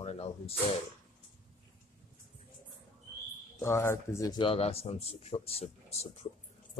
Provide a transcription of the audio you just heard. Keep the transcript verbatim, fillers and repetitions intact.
Wanna know who said it. Y'all act as if y'all got some.